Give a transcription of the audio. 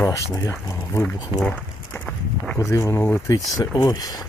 Страшно, як воно вибухнуло. А куди воно летить все? Ой.